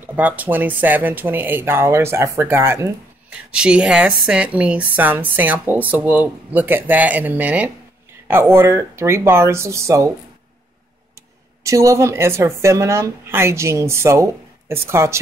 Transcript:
About $27, $28. I've forgotten. She has sent me some samples, so we'll look at that in a minute. I ordered 3 bars of soap. 2 of them is her feminine hygiene soap. It's called